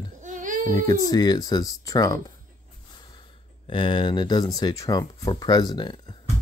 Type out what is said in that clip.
And you can see it says Trump, and it doesn't say Trump for president.